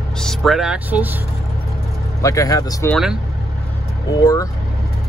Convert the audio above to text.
Spread axles, like I had this morning, or